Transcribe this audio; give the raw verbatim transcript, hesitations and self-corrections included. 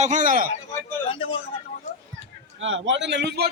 ওখানে দাঁড়া। হ্যাঁ, বলটা নে, লুজ বল।